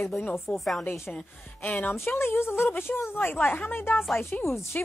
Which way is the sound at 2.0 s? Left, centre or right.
Left.